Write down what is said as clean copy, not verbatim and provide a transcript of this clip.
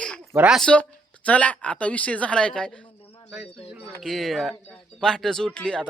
बरं असो, चला आता विषय झालाय काय की पहाटच उठली आता.